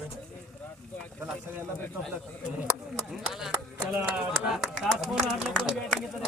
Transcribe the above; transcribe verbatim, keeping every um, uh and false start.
चला, सगळ्यांना best of luck. चला, टास कोण हारलं, कोण बॅटिंग घेतलं?